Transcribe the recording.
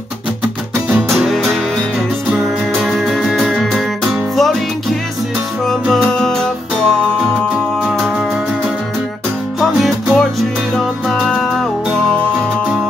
Whisper, floating kisses from afar, hung your portrait on my wall.